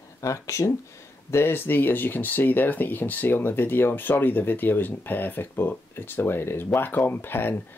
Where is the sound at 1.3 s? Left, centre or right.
Left.